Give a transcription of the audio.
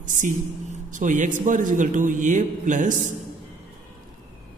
C. So x bar is equal to A plus.